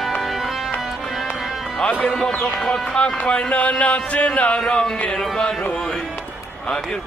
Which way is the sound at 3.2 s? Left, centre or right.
Centre.